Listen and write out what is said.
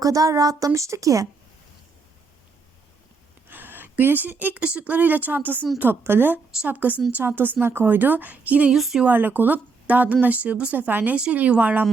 Kadar rahatlamıştı ki. Güneşin ilk ışıklarıyla çantasını topladı, şapkasını çantasına koydu, yine yüz yuvarlak olup dağdan aşağı bu sefer neşeyle yuvarlanmaya.